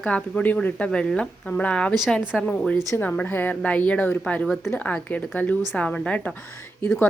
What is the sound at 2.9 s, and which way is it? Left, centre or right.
Speech, left.